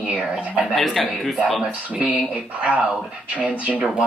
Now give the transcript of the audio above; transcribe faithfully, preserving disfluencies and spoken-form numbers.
Years, and that has I just got made it that much sweeter. Being a proud transgender woman.